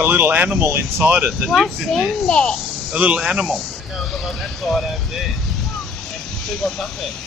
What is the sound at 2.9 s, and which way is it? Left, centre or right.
Speech, right.